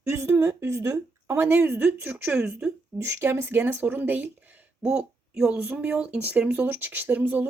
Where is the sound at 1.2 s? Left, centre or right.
Right.